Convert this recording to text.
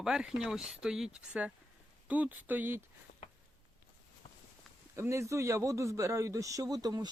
Верхнє ось стоїть все. Тут стоїть. Внизу я воду збираю дощову, тому